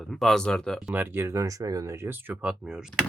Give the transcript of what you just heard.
Bazıları da bunlar geri dönüşüme göndereceğiz. Çöpe atmıyoruz.